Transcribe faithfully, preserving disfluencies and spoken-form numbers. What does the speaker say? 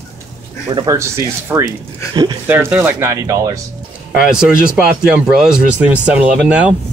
We're gonna purchase these free. They're, they're like ninety dollars. All right, so we just bought the umbrellas. We're just leaving seven eleven now.